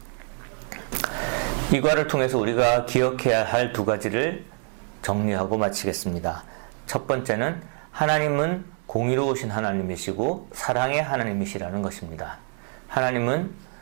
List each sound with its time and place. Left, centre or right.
0.9 s a sound: centre
1.1 s a man's voice: centre
5.7 s speech: centre
6.1 s speech: centre
9.9 s speech: centre
10.7 s speech: centre